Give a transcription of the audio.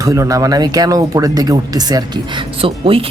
হইলো না, মানে আমি কেন উপরের দিকে উঠতেছি আর কি। সো ওই।